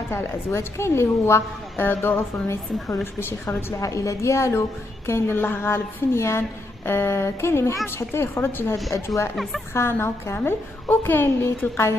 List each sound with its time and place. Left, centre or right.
0.1 s a woman's voice: left
3.8 s a woman's voice: left